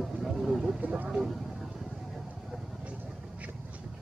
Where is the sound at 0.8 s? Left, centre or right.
Right.